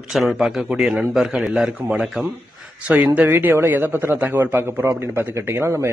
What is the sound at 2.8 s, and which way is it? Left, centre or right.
Speech, centre.